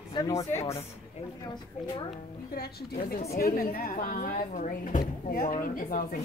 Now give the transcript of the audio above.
North Florida. I think I was 4. You could actually do Was it 85 or 84? Because I was in